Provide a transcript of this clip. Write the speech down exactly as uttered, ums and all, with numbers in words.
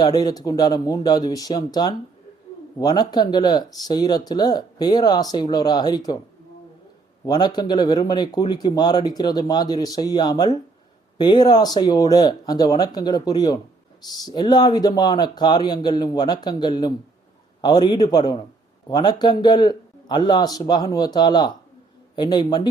அடையிறதுக்கு உண்டான மூன்றாவது விஷயம்தான் வணக்கங்களை செய்கிறதுல பேராசை உள்ளவராக இருக்கணும். வணக்கங்களை வெறுமனே கூலிக்கு மாரடிக்கிறது மாதிரி செய்யாமல் பேராசையோட அந்த வணக்கங்களை புரியணும். எல்லா விதமான காரியங்களிலும் வணக்கங்களிலும் அவர் ஈடுபடணும். வணக்கங்கள் அல்லாஹ் சுபஹானஹு வ தஆலா என்னை மன்னி.